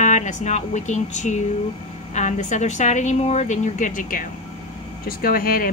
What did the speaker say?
And it's not wicking to this other side anymore, then you're good to go. Just go ahead and